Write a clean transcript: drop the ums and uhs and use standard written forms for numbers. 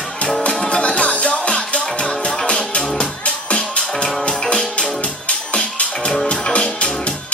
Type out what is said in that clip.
Comme un ladan, ladan, ladan.